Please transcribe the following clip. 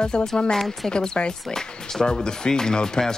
It was romantic. It was very sweet. Start with the feet, you know, the pants.